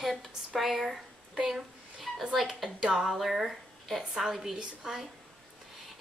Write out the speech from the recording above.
Tip sprayer thing. It was like $1 at Sally Beauty Supply.